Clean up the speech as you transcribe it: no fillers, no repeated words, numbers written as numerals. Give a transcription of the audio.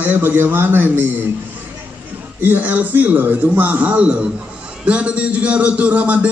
Bagaimana ini? Iya, LV loh, itu mahal loh. Dan tentunya juga Road to Ramadan.